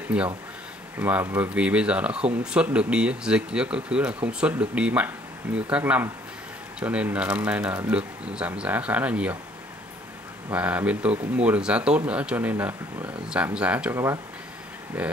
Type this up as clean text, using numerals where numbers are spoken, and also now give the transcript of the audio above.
Nhiều mà vì bây giờ nó không xuất được đi ấy, dịch các thứ là không xuất được đi mạnh như các năm, cho nên là năm nay là được giảm giá khá là nhiều, và bên tôi cũng mua được giá tốt nữa, cho nên là giảm giá cho các bác để.